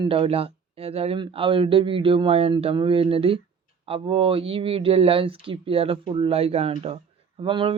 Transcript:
ഉണ്ടാവില്ല. ഏതായാലും അവരുടെ വീഡിയോയുമായാണ് നമ്മൾ വരുന്നത്. അപ്പോൾ ഈ വീഡിയോ എല്ലാവരും സ്കിപ്പ് ചെയ്യാതെ ഫുള്ളായി കാണാം കേട്ടോ. അപ്പോൾ നമ്മൾ.